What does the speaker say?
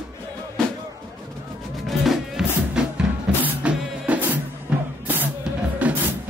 (no speech)